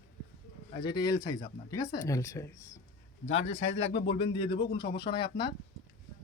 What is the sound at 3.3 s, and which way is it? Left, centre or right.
Speech, left.